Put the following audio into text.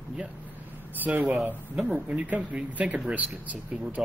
Yeah. So when you think of brisket, so because we're